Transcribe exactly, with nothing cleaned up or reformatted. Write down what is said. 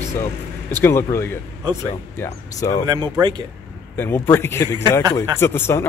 So it's gonna look really good. Hopefully. So, yeah. So and then we'll break it. Then we'll break it, exactly. Is that the stunt?